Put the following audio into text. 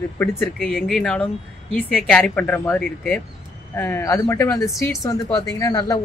பிடிச்சிருக்கு. எங்கேனாலும் ஈஸியாக கேரி பண்ணுற மாதிரி இருக்குது. அது மட்டும் இல்லாமல் அந்த ஸ்ட்ரீட்ஸ் வந்து பார்த்தீங்கன்னா நல்லா.